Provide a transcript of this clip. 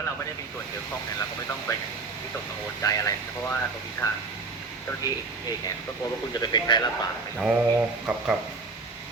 เราไม่ได้มีส่วนเกี่ยวข้องเนี่ยเราก็ไม่ต้องไปวิตกกังวลใจอะไรเพราะว่าตรงนี้ทาง เจ้าหน้าที่เองเนี่ยก็กลัวว่าคุณจะไปเป็นแพะรับบาป อ๋อครับครับ